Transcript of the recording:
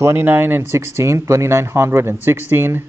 29 and 16, 2916.